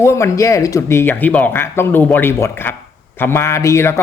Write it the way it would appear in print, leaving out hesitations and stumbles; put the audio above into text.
ว่ามันแย่หรือจุดดีอย่างที่บอกฮะต้องดูบริบทครับถ้ามาดีแล้วก็